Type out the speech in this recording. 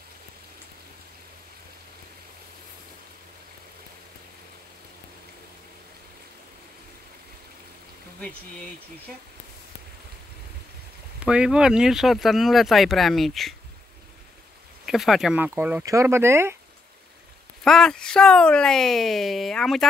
Tu vezi ce e aici, așa? Păi văd, nici să nu le tai prea mici. Ce facem acolo? Ciorbă de fasole! Am uitat.